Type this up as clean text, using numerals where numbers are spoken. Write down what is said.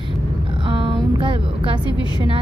उनका काशी विश्वनाथ।